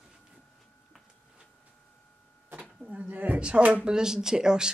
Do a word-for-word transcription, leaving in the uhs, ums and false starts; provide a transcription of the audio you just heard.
I know, it's horrible, isn't it, Oscar?